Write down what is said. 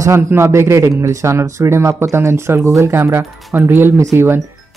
आप देख रहे हैं टेक्निकल शान और इस वीडियो में आपको बताऊंगा install Google camera on Realme C1।